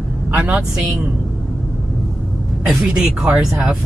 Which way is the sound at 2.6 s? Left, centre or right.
Centre.